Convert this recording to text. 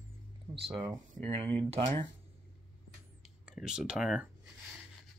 So you're going to need a tire. Here's the tire.